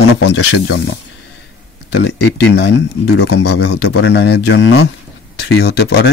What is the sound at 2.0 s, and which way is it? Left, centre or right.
Speech, left.